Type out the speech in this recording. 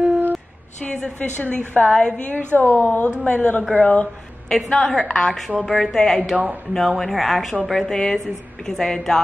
She is officially 5 years old, my little girl. It's not her actual birthday. I don't know when her actual birthday is. It's because I